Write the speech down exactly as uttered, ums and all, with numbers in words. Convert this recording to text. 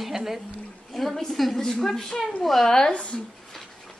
And let me see, the description was.